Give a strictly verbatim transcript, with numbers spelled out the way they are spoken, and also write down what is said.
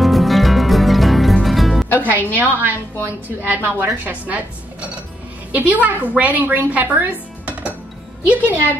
Okay, now I'm going to add my water chestnuts. If you like red and green peppers, you can add